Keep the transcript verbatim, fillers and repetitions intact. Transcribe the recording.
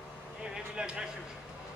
Ev-evila Jaşıv.